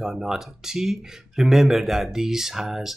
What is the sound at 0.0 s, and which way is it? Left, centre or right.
Speech, centre.